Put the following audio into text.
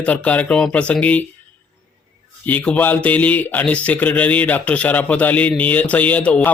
तर कार्यक्रमाप्रसंगी इकबाल तेली आणि सेक्रेटरी डॉक्टर शराफत अली, नियत सय्यद.